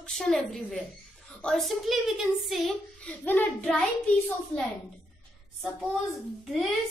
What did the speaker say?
Everywhere. Or simply we can say when a dry piece of land, suppose this